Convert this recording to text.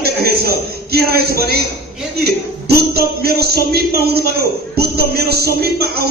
रहेछ। के रहेछ भने यदि बुद्ध मेरो समीपमा आउनुभयो, बुद्ध मेरो समीपमा।